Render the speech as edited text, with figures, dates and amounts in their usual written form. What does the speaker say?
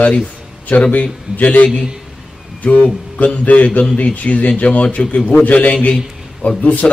सारी चर्बी जलेगी, जो गंदी चीजें जमा हो चुकी वो जलेंगी। और दूसरा।